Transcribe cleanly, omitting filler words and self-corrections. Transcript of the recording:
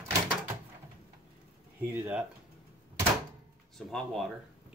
Heated up some hot water.